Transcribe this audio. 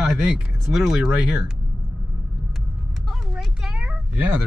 I think it's literally right here. Oh, right there? Yeah,